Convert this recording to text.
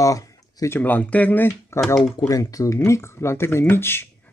Să zicem, lanterne care au curent mic, lanterne mici.